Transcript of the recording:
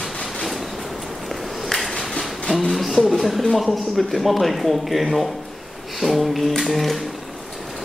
そうですね、やはりその全て、対抗形の将棋で。